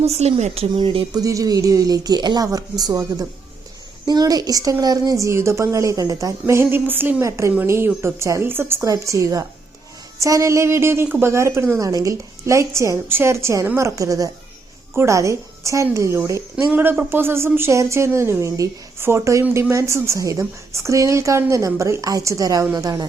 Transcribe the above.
മുസ്ലിം മാട്രിമോണിയുടെ പുതിയൊരു വീഡിയോയിലേക്ക് എല്ലാവർക്കും സ്വാഗതം. നിങ്ങളുടെ ഇഷ്ടങ്ങളറിഞ്ഞ ജീവിത പങ്കാളിയെ കണ്ടെത്താൻ മെഹന്തി മുസ്ലിം matrimony YouTube channel subscribe ചെയ്യുക. ചാനലിലെ വീഡിയോ നിങ്ങൾക്ക് ഉപകാരപ്പെടുന്നതാണെങ്കിൽ ലൈക്ക് ചെയ്യാനും ഷെയർ ചെയ്യാനും മറക്കരുത്. കൂടാതെ ചാനലിലൂടെ നിങ്ങളുടെ പ്രപ്പോസൽസും ഷെയർ ചെയ്യുന്നതിനു വേണ്ടി ഫോട്ടോയും ഡിമാൻഡ്സും സഹിതം സ്ക്രീനിൽ കാണുന്ന നമ്പറിൽ അയച്ചു തരാവുന്നതാണ്.